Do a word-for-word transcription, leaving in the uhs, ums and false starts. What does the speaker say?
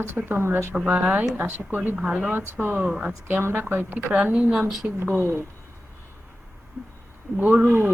আছো তোমরা সবাই? আশা করি ভালো আছো। আজকে আমরা কয়টি প্রাণীর নাম শিখব। গরু।